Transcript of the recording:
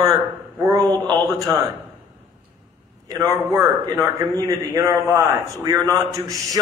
Our world all the time. In our work, in our community, in our lives. We are not to shun.